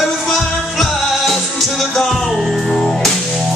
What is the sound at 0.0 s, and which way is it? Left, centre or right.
Music, centre.